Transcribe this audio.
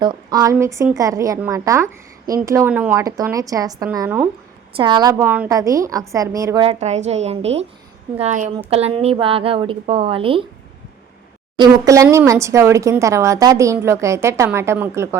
All mixing curry అనమాట. ఇంట్లో ఉన్న వాటితోనే చేస్తున్నాను. చాలా బాగుంటుంది. ఒకసారి మీరు కూడా ట్రై చేయండి. ఇంకా ముక్కలన్నీ బాగా ఉడికిపోవాలి. ఈ ముక్కలన్నీ మంచిగా ఉడికిన తర్వాత దీంట్లోకి అయితే టమాటా ముక్కలు కూడా.